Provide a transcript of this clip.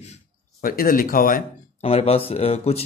और इधर लिखा हुआ है हमारे पास कुछ।